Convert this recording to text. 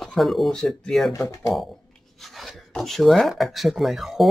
gaan ons dit weer bepaal. So, ek sit my gom.